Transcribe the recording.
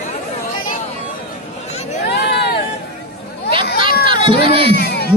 3 minutes.